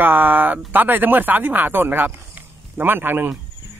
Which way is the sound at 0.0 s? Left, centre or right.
Right.